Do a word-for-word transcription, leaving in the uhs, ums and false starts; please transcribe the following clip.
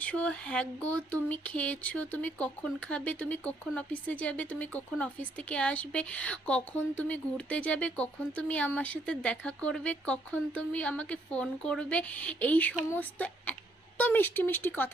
হ্যাঁ গো, তুমি খেয়েছো, তুমি কখন খাবে, তুমি কখন অফিসে যাবে, তুমি কখন অফিস থেকে আসবে, কখন তুমি ঘুরতে যাবে, কখন তুমি আমার সাথে দেখা করবে, কখন তুমি আমাকে ফোন করবে, এই সমস্ত এত মিষ্টি মিষ্টি কথা।